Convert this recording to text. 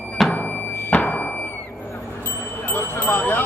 Kto przemawia?